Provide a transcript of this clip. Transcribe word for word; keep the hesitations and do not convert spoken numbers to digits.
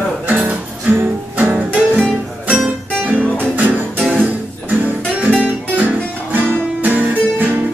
(no speech)